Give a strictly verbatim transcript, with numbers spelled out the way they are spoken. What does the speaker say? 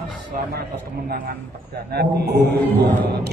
Selamat atas kemenangan perdana di.